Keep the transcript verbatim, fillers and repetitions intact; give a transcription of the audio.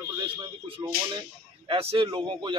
प्रदेश में भी कुछ लोगों ने ऐसे लोगों को।